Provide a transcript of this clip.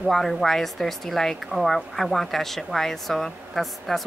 Water wise thirsty, like, oh, I want that shit wise. So that's